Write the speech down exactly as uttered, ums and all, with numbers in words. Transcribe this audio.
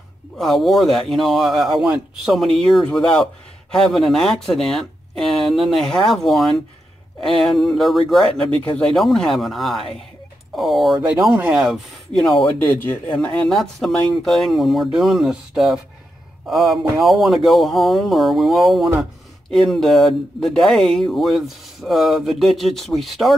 I wore that. You know, I, I went so many years without having an accident, and then they have one, and they're regretting it because they don't have an eye or they don't have, you know, a digit. And, and that's the main thing when we're doing this stuff. Um, we all wanna go home, or we all wanna end the, the day with, uh, the digits we started.